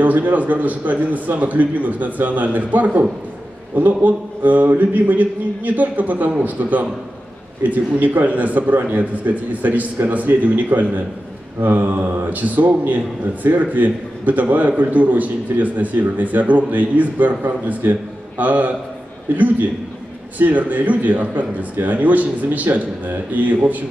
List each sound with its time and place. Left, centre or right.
0.0 s a man's voice: right